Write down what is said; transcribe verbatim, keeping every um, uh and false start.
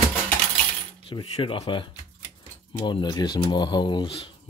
So it should offer more nudges and more holes.